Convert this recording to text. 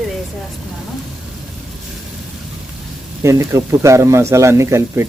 వేసేస్తున్నాను. ఏంటి ఉప్పు కారం మసాలా అన్నీ కలిపి.